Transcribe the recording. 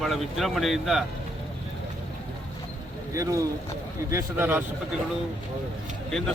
ಬಹಳ ವಿಜೃಂಭಣೆಯಿಂದ ಏನು ಈ ದೇಶದ ರಾಷ್ಟ್ರಪತಿಗಳು, ಕೇಂದ್ರ.